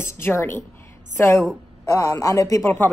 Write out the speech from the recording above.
Journey. So I know people are probably